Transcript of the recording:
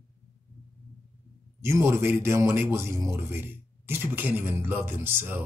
You motivated them when they wasn't even motivated. These people can't even love themselves.